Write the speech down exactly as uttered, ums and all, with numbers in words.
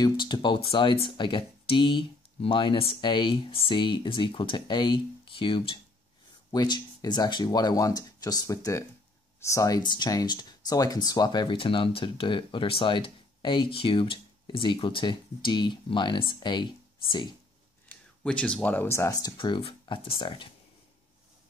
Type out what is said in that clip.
To both sides, I get D minus A C is equal to A cubed, which is actually what I want, just with the sides changed. So I can swap everything onto the other side. A cubed is equal to D minus A C, which is what I was asked to prove at the start.